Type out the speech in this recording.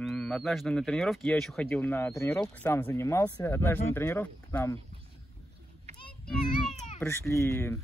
Однажды на тренировке, я еще ходил на тренировку, сам занимался. Однажды на тренировку к нам пришли.